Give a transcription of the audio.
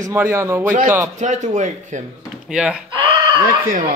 Mariano, wake up. Try to wake him. Yeah. Wake him up.